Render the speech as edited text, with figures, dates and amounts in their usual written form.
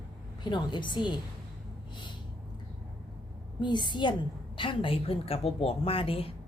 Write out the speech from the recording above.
พี่น้อง FC มีเซียนทางใดเพิ่นก็บ่บอกมาเด้